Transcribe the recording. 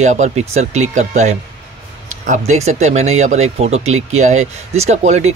यहाँ पर picture click करता है। आप देख सकते हैं मैंने यहाँ पर एक फ़ोटो क्लिक किया है जिसका क्वालिटी।